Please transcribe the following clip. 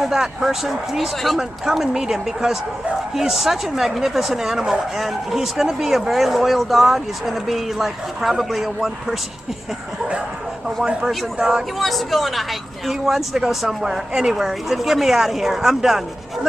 That person, please come and meet him, because he's such a magnificent animal, and he's going to be a very loyal dog. He's going to be like probably a one person dog. He wants to go on a hike now. He wants to go somewhere, anywhere. He said, "Get me out of here. I'm done."